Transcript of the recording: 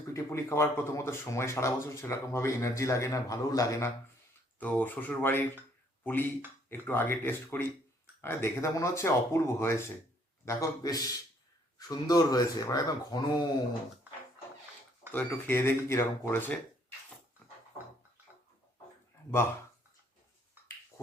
পিঠে পুলি খাওয়ার প্রথমত সময় সারা বছর সেরকমভাবে এনার্জি লাগে না, ভালোও লাগে না। তো শ্বশুরবাড়ির পুলি একটু আগে টেস্ট করি। দেখে তো মনে হচ্ছে অপূর্ব হয়েছে। দেখো বেশ সুন্দর হয়েছে, মানে একদম ঘন। তো একটু খেয়ে দেখি কীরকম করেছে। বাহ!